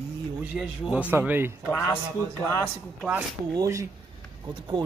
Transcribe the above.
E hoje é jogo. Nossa vez. Clássico, clássico, clássico hoje. Contra o